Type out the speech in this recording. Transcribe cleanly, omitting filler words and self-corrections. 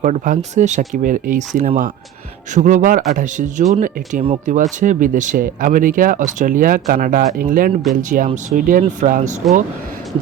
Record ভাঙছে শাকিবের এই cinema. শুক্রবার 28 জুন এটি মুক্তি পাচ্ছে বিদেশে। America, Australia, Canada, England, Belgium, Sweden, France ও।